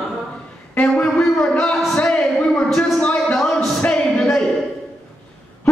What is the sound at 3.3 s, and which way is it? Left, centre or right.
Music, centre.